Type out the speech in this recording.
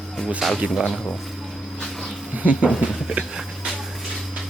ให้ผู้สาวกินก่อนครับผม